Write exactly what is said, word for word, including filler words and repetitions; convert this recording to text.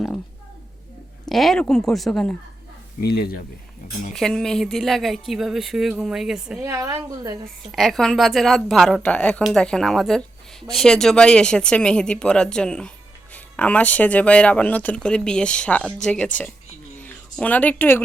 এরকম করছো কেন? মিলে যাবে এখন। দেখেন মেহেদি লাগাই কিভাবে শুয়ে ঘুমাই গেছে। এখন বাজে রাত বারোটা। এখন দেখেন আমাদের সেজোবাই এসেছে মেহেদি পরার জন্য। আমার সেজোবাইয়ের আবার নতুন করে বিয়ের সাজ জেগেছে। ওনার একটু এগুলো।